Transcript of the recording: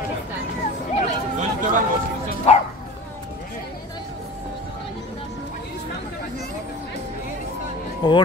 Ovo.